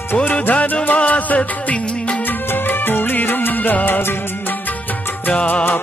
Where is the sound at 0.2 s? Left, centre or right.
Left.